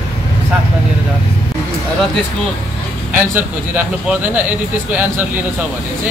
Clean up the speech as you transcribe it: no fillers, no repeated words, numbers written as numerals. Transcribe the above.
साथमा लिएर जाँदैछ र त्यसको एन्सर खोजिराख्नु पर्दैन। यदि त्यसको एन्सर लिनु छ भने चाहिँ।